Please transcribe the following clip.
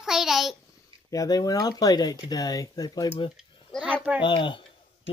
Play date. Yeah, they went on a play date today. They played with Little Harper.